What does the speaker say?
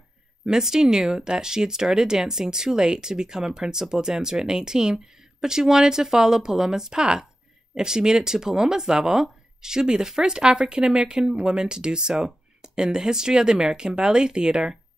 Misty knew that she had started dancing too late to become a principal dancer at 19, but she wanted to follow Paloma's path. If she made it to Paloma's level, she would be the first African American woman to do so in the history of the American Ballet Theater.